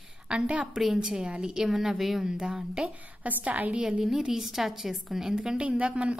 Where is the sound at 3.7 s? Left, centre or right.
Centre.